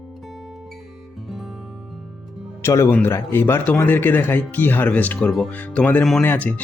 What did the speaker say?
চলো বন্ধুরা, এবার তোমাদেরকে দেখাই কি হারভেস্ট করব। তোমাদের মনে আছে?